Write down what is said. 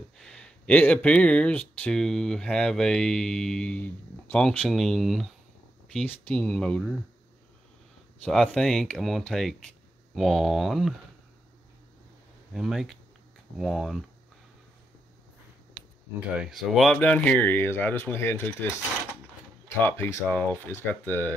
It appears to have a functioning piston motor. So I think I'm going to take one and make one. Okay, so what I've done here is I just went ahead and took this top piece off. It's got the